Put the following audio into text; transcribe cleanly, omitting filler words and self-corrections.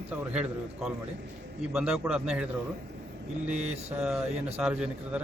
ಅಂತ ಅವ್ರು ಹೇಳಿದ್ರು ಇವತ್ತು ಕಾಲ್ ಮಾಡಿ. ಈ ಬಂದಾಗ ಕೂಡ ಅದನ್ನೇ ಹೇಳಿದ್ರು ಅವರು. ಇಲ್ಲಿ ಏನು ಸಾರ್ವಜನಿಕರಿದ್ದಾರೆ.